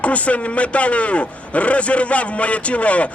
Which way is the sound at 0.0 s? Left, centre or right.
Left.